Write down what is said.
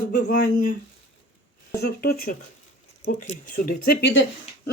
Збивання. Жовточок поки сюди. Це піде.